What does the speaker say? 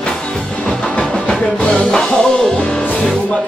嘅門口笑。